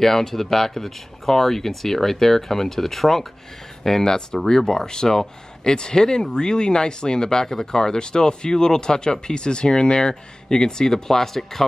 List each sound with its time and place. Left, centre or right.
0.0 s speech: centre